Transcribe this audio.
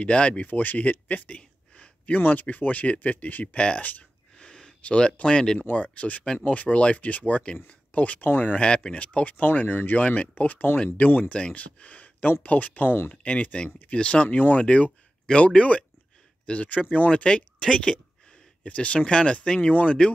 She died before she hit 50. A few months before she hit 50, she passed. So that plan didn't work. So she spent most of her life just working, postponing her happiness, postponing her enjoyment, postponing doing things. Don't postpone anything. If there's something you want to do, go do it. If there's a trip you want to take, take it. If there's some kind of thing you want to do,